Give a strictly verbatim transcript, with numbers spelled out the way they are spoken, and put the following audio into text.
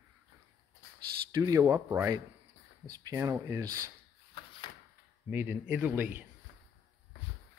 Studio upright. This piano is made in Italy.